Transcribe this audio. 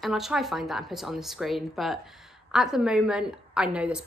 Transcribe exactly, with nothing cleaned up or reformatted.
And I'll try find that and put it on the screen, but at the moment, I know this.